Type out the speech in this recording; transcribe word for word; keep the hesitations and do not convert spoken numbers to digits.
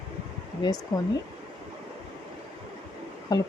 వేసుకొని కలుపు.